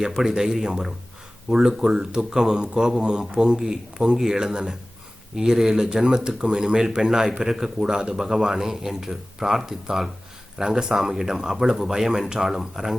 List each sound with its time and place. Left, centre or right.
0.0 s speech: centre